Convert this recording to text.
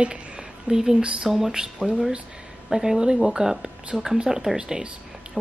Like, leaving so much spoilers. Like, I literally woke up, so it comes out Thursdays. I